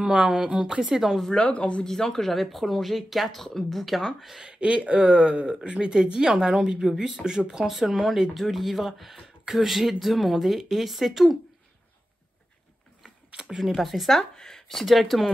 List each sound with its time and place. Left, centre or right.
0.0 s speech: right
1.3 s speech: left
1.9 s speech: centre
2.2 s speech: centre
4.5 s speech: right; by 8.3 s centre
8.4 s speech: centre
13.3 s a sound: right
13.6 s speech: centre
13.8 s speech: centre